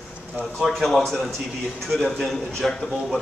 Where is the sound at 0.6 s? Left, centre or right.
Centre.